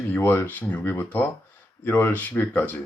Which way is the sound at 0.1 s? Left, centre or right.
Left.